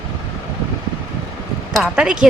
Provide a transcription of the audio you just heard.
তাড়াতাড়ি খেতে।